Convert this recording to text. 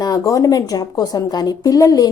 government job కోసం కానీ, పిల్లలు లేని